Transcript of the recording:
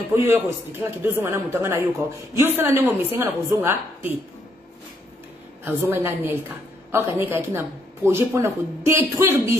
Mpo yo koexpliquer nga tozonga na moto anga nayoka yo sala ndenge omesi nga na kozonga te. Azonga na Nelka. Oka Nelka ayaki na projet mpona kodétruire.